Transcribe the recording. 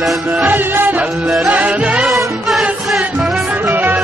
خلنا ننبسط.